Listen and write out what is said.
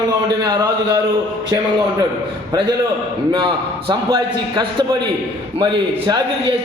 ఉంటేనే ఆ రాజుగారు క్షేమంగా ఉంటాడు. ప్రజలు సంపాదించి కష్టపడి మరి చాకరీ చేసి.